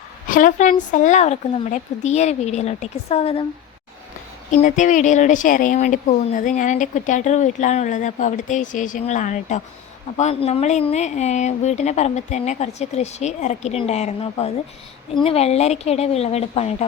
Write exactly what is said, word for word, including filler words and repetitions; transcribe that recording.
Hello friends, എല്ലാവർക്കും നമ്മുടെ പുതിയൊരു വീഡിയോയിലോട്ടേക്ക് സ്വാഗതം. ഇന്നത്തെ വീഡിയോയിലൂടെ ഷെയർ ചെയ്യാൻ വേണ്ടി പോകുന്നത് ഞാൻ എന്റെ കുറ്റ്യാട്ടൂർ വീട്ടിലാണുള്ളത്. അപ്പോൾ അവിടുത്തെ വിശേഷങ്ങളാണ് കേട്ടോ. അപ്പോൾ നമ്മളിന്ന് വീടിന്റെ പറമ്പിൽ തന്നെ കുറച്ച് കൃഷി ഇറക്കിയിട്ടുണ്ടായിരുന്നു. അപ്പോൾ അത് ഇന്ന് വെള്ളരിക്കയുടെ വിളവെടുപ്പാണ് കേട്ടോ.